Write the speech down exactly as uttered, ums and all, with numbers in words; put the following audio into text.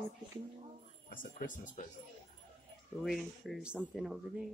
That's a Christmas present. We're waiting for something over there.